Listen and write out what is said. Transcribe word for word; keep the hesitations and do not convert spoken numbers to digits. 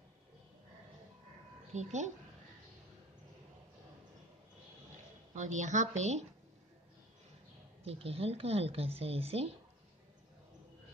ठीक है। और यहाँ पे देखिए हल्का हल्का सा ऐसे।